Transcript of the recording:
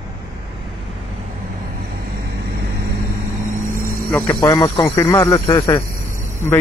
Lo que podemos confirmarles es un